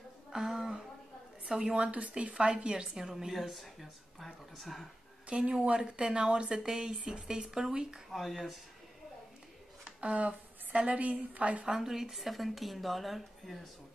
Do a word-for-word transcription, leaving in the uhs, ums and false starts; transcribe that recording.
Ah, so you want to stay five years in Romania? Yes, yes, five years. Can you work ten hours a day, six days per week? Ah, yes. Uh, salary five hundred seventeen dollars. Yes, okay.